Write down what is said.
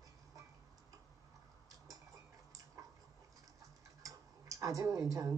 아직은 괜찮은데.